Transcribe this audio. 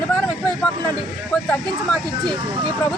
భారం ఎక్కువైపోతుందండి. కొంచెం తగ్గించి మాకు ఇచ్చి ఈ ప్రభుత్వం.